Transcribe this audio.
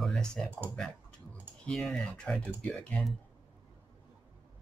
Let's say I go back to here and try to build again.